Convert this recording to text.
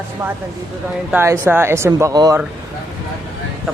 Mat, nandito na ngayon tayo sa SM Bacoor.